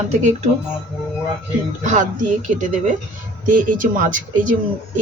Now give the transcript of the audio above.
থেকে একটু হাত দিয়ে কেটে দেবে, দিয়ে এই যে মাছ, এই যে।